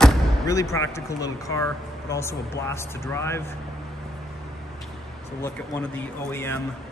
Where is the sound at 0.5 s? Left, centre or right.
Centre.